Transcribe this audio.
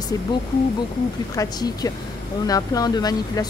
C'est beaucoup, beaucoup plus pratique. On a plein de manipulations.